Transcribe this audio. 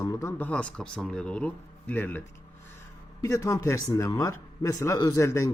Kapsamlıdan daha az kapsamlıya doğru ilerledik. Bir de tam tersinden var. Mesela özelden.